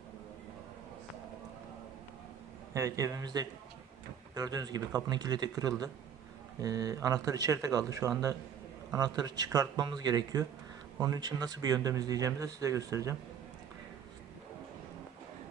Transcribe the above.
Evet, evimizde gördüğünüz gibi kapının kilidi kırıldı. Anahtar içeride kaldı. Şu anda anahtarı çıkartmamız gerekiyor. Onun için nasıl bir yöntem izleyeceğimizi size göstereceğim.